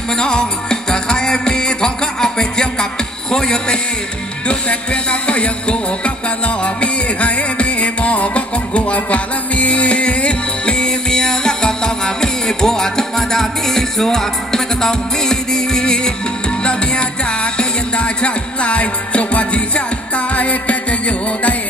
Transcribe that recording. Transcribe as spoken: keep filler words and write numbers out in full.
มาน้องแต่ใครมีทองก็เอาไปเที่ยวกับโคโยตีดูแต่เกวียนก็ยังคู่กับกะลอมีไหมีหมอก็กองกัวฝาละมี มีเมียแล้วก็ต้องมีผัวธรรมดามีชัวมันก็ต้องมีดีแล้วเมียจากแกยังด่าฉันลายสวัสดีฉันตายแกจะอยู่ได้